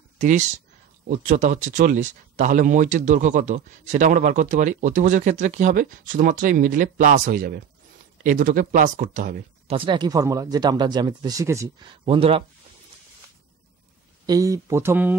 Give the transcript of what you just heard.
30, উচ্চতা হচ্ছে 40, তাহলে মইটির দৈর্ঘ্য কত সেটা আমরা বার করতে পারি। অতিভুজের ক্ষেত্রে কি হবে, শুধুমাত্র এই মিডিলে প্লাস হয়ে যাবে, এই দুটোকে প্লাস করতে হবে। তাছাড়া একই ফর্মুলা যেটা আমরা জ্যামিতিতে শিখেছি। বন্ধুরা, এই প্রথম